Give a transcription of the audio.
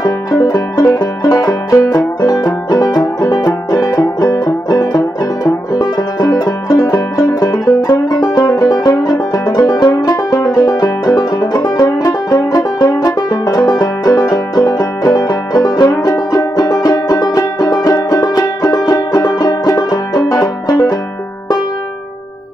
(no speech)